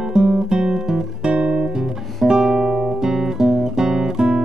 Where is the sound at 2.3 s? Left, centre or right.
Centre.